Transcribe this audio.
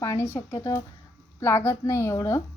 पाणी शक्यतो लागत नाही एवढं.